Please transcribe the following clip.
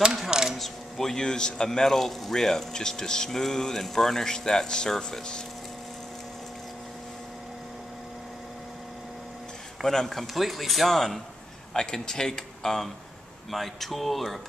Sometimes we'll use a metal rib just to smooth and burnish that surface. When I'm completely done, I can take my tool or a